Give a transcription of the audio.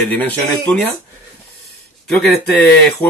Dimension Neptunia. Creo que en este juego